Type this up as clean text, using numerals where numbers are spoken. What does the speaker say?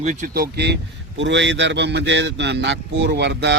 इच्छितो की पूर्व विदर्भामध्ये नागपूर, वर्धा,